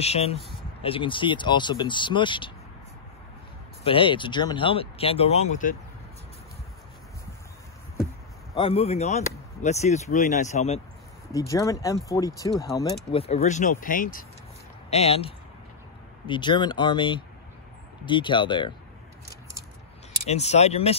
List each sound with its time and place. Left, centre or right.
0.0 s speech: centre
3.8 s speech: centre
8.5 s speech: centre
20.2 s speech: centre